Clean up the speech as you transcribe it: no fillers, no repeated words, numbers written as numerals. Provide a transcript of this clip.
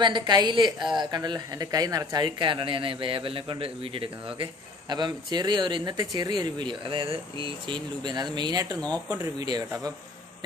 എന്റെ കയ്യിൽ കണ്ടല്ലോ, എന്റെ കൈ നിറച്ച് അഴുക്കാനാണ് ഞാൻ ഏബലിനെ കൊണ്ട് വീഡിയോ എടുക്കുന്നത്. ഓക്കെ, അപ്പം ഇന്നത്തെ ചെറിയൊരു വീഡിയോ, അതായത് ഈ ചെയിൻ ലൂബ് ചെയ്യുന്നത്, അത് മെയിനായിട്ട് നോക്കേണ്ടൊരു വീഡിയോ കേട്ടോ. അപ്പം.